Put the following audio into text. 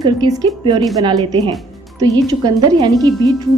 करके इसकी प्योरी बना लेते हैं। तो ये चुकंदर यानी कि बीट रूट।